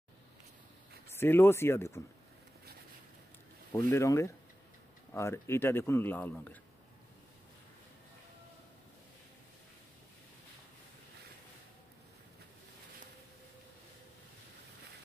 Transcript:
Celosia দেখুন হলদে রঙের, আর এটা দেখুন লাল রঙের।